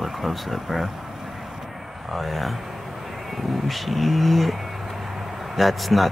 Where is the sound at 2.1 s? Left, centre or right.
Centre.